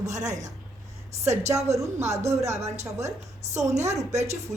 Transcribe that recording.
उभा राहिला. सज्जावरून माधवरावांच्यावर सोन्या रुपयाची फुले.